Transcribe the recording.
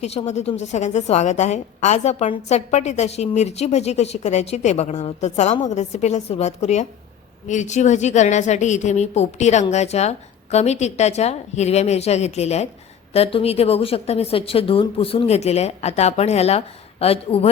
किचनमध्ये तुमचं सगळ्यांचं स्वागत आहे. आज आपण चटपटीत अशी मिरची भजी कशी करायची ते बघणार आहोत. तर चला मग रेसिपीला सुरुवात करूया. मिरची भजी करण्यासाठी इथे मी पोपटी रंगाच्या कमी तिखटाच्या हिरव्या मिरच्या घेतलेल्या आहेत. तर तुम्ही इथे बघू शकता, मी स्वच्छ धुवून पुसून घेतलेले आहे. आता आपण ह्याला उभं